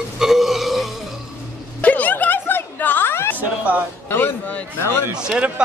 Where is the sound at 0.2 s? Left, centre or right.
Centre.